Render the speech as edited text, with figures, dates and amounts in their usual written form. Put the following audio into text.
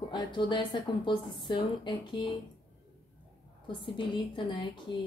Toda essa composição é que possibilita, né, que